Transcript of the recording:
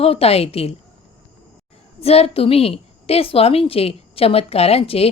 अनुभवता येतील. जर तुम्ही ते स्वामींचे चमत्कारांचे.